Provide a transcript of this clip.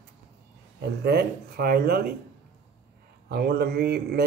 And then finally, I'm going to be